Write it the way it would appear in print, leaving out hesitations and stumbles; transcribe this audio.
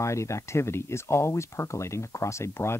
Variety of activity is always percolating across a broad